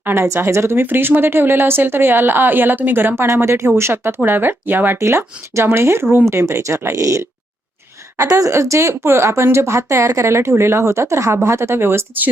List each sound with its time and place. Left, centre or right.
0.0 s speech: right
0.3 s a woman's voice: right
0.8 s speech: right
3.2 s a woman's voice: right
4.2 s speech: right
4.9 s a woman's voice: right
6.3 s speech: right
8.3 s a woman's voice: right